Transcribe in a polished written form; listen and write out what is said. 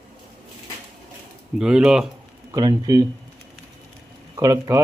જોઈ લો, ક્રન્ચી કડક થાય.